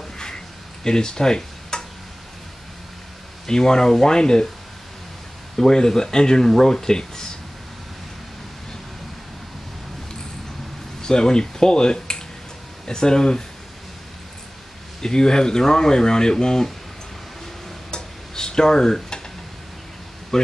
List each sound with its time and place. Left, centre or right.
0.8 s speech: centre
3.4 s speech: centre
5.6 s speech: centre
11.0 s speech: centre
15.0 s speech: centre
17.9 s stir: centre